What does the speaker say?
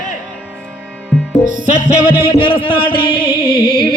Satyavati ಕರೆಸ್ತಾಳ್ರಿ.